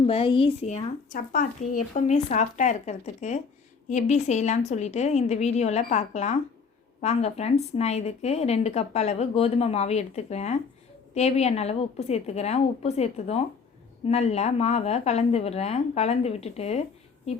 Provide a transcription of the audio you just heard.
ரொம்ப ஈஸியாக சப்பாத்தி எப்போவுமே சாஃப்டாக இருக்கிறதுக்கு எப்படி செய்யலாம்னு சொல்லிட்டு இந்த வீடியோவில் பார்க்கலாம். வாங்க ஃப்ரெண்ட்ஸ், நான் இதுக்கு 2 கப் அளவு கோதுமை மாவு எடுத்துக்கிறேன். தேவையான அளவு உப்பு சேர்த்துக்கிறேன். உப்பு சேர்த்ததும் நல்லா மாவை கலந்து விடுறேன். கலந்து விட்டுட்டு.